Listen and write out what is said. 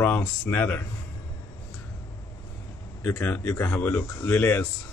From Schneider. You can have a look. Relays.